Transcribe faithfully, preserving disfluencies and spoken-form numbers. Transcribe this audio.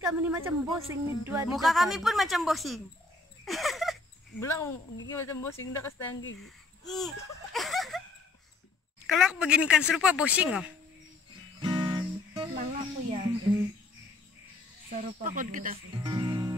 Kami ni macam bosing ni dua di depan. Muka Kami pun macam bosing. Bilang gigi macam bosing, dah kasih tayang gigi. Kalau aku begini kan serupa bosing oh. Mengaku ya. Serupa Takut kita. Bosing.